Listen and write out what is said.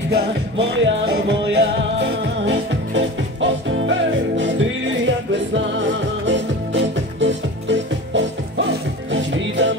Моя, моя, ти як весна. Квітами.